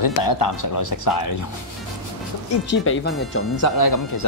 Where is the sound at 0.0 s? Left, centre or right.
Left.